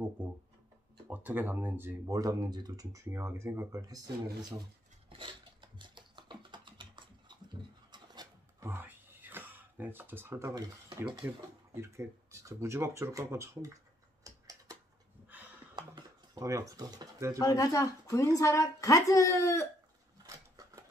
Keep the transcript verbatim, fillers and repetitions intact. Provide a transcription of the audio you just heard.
보고 어떻게 담는지 뭘 담는지도 좀 중요하게 생각을 했으면 해서. 아, 내가 진짜 살다가 이렇게 이렇게 진짜 무지막지로 깐 건 처음이다. 마음이 아프다. 내가 빨리 가자. 구인사락 가자.